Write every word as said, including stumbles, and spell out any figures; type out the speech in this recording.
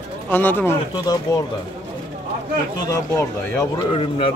Anladım abi. Kutu da borda. Kutu da borda. Yavru ölümler.